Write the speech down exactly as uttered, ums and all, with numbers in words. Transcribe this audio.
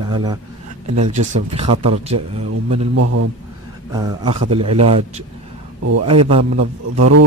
على أن الجسم في خطر، ومن المهم أخذ العلاج، وأيضا من الضروري.